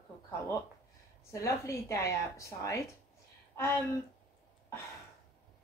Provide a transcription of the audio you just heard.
Co-op. It's a lovely day outside.